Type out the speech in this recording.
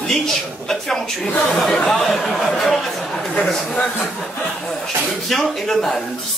Nietzsche va te faire enculer. Le bien et le mal. On dit.